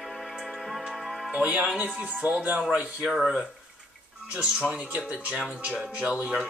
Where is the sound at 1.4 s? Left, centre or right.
Right.